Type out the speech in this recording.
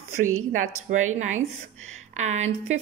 Free. That's very nice. And